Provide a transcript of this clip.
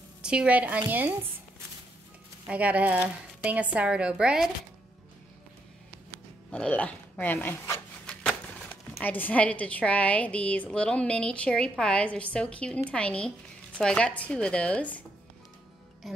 2 red onions. I got a thing of sourdough bread. Where am I? I decided to try these little mini cherry pies. They're so cute and tiny. So I got 2 of those. And